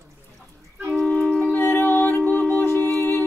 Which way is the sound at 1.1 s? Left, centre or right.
Left.